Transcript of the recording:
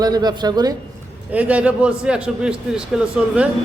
লাইনে ব্যবসা করি। এই গাড়িটা বলছি 120-30 কিলো চলবে।